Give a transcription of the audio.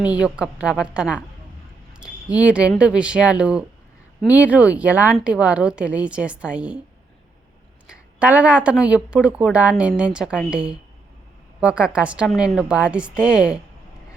మీ యొక్క ప్రవర్తన, ఈ రెండు విషయాలు మీరు ఎలాంటి వారో తెలియచేస్తాయి. తలరాతను ఎప్పుడు కూడా నిందించకండి. ఒక కష్టం నిన్ను బాధిస్తే.